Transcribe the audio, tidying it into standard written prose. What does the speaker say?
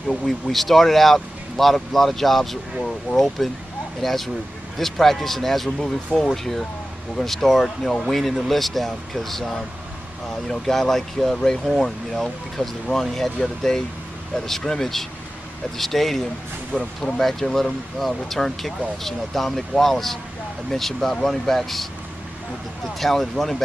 We started out, a lot of jobs were open, and as we're this practice and as we're moving forward here, we're going to start, weaning the list down because, a guy like Ray Horn, because of the run he had the other day at the scrimmage at the stadium, we're going to put him back there and let him return kickoffs. Dominic Wallace, I mentioned about running backs, the talented running backs.